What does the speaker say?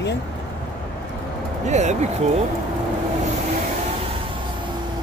Yeah, that'd be cool.